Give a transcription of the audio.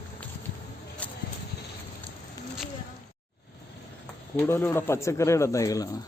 കൂടുതലും ഇവിടെ പച്ചക്കറിയുടെ തൈകളാണ്.